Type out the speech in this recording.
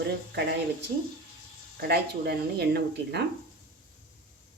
ஒரு கடாயை வச்சு கடாய் சூடானோன்னு எண்ணெய் ஊற்றிடலாம்.